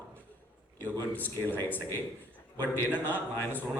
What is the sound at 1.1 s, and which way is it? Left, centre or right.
A man's voice, left.